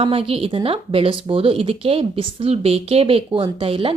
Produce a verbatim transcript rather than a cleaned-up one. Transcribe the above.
ಆರಾಮಾಗಿ ಇದನ್ನು ಬೆಳೆಸ್ಬೋದು. ಇದಕ್ಕೆ ಬಿಸಿಲು ಬೇಕೇ ಬೇಕು ಅಂತ ಇಲ್ಲ.